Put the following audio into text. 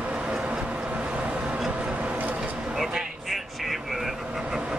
Okay, you can't shave with it.